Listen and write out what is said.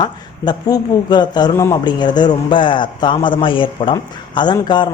இந்த பூ பூக்கிற தருணம் அப்படிங்கிறது ரொம்ப தாமதமாக ஏற்படும். அதன் காரணம்.